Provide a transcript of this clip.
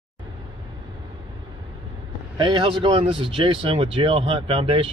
Hey, how's it going? This is Jason with JL Hunt Foundation.